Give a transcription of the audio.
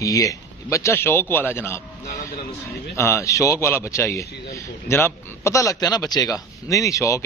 ये बच्चा शौक वाला जनाब, हाँ, शौक वाला बच्चा ये जनाब, पता लगता है ना बच्चे का। नहीं, शौक।